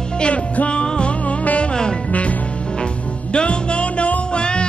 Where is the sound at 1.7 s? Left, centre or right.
Left.